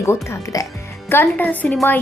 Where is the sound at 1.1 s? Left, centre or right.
Left.